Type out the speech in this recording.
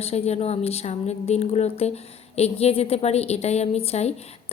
যেন আমি সামনের দিনগুলোতে এগিয়ে যেতে পারি, এটাই আমি চাই।